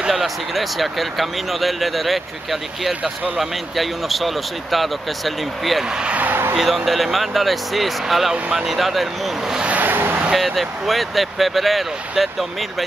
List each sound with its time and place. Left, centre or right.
0.1 s speech: centre
6.1 s a sound: right
6.5 s speech: centre
9.6 s vehicle: right
9.8 s vehicle: right
10.3 s speech: centre